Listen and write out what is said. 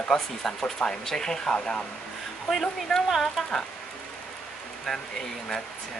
แล้วก็สีสันสดใสไม่ใช่แค่ขาวดำเฮ้ยรูปนี้น่ารักอ่ะ นั่นเองนะจ๊ะ